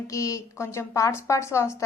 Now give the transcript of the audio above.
కొంచెం పార్ట్స్ పార్ట్స్గా వస్తాయి.